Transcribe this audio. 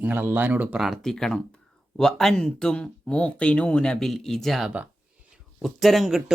നിങ്ങൾ അള്ളാഹിനോട് പ്രാർത്ഥിക്കണം. വ അൻതും മൂഖിനൂന ബിൽ ഇജാബ, ഉത്തരം കിട്ടും.